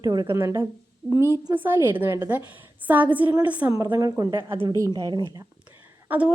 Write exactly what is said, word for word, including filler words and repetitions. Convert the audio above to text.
ഇട്ട് കൊടുക്കുന്നുണ്ട്. മീറ്റ് മസാലയായിരുന്നു വേണ്ടത്. സാഹചര്യങ്ങളുടെ സമ്മർദ്ദങ്ങൾ കൊണ്ട് അതിവിടെ ഉണ്ടായിരുന്നില്ല. അതുപോലെ.